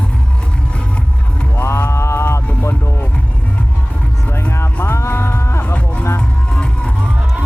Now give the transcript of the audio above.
ว้าว ทุกคนดู สวยงามมากครับผมนะ